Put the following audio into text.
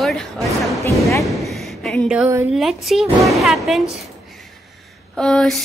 Or something that, and let's see what happens.